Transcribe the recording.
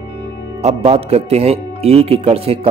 अब बात करते हैं 1 एकड़ से कम।